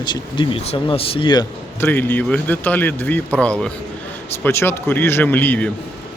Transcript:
Значить, дивіться, у нас є три лівих деталі, дві правих. Спочатку ріжемо ліві.